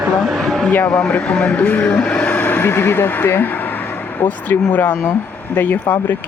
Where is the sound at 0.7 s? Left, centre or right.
Centre.